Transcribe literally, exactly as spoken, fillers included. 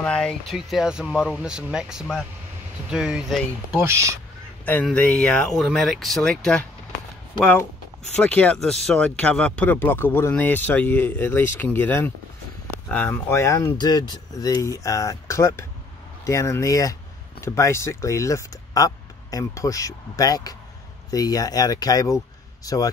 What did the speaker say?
A two thousand model Nissan Maxima to do the bush in the uh, automatic selector. Well, flick out the side cover, put a block of wood in there so you at least can get in. Um, I undid the uh, clip down in there to basically lift up and push back the uh, outer cable so I